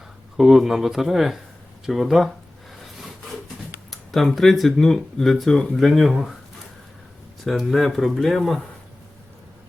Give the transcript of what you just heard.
Холодна батарея чи вода. Там 30, ну, для нього це не проблема.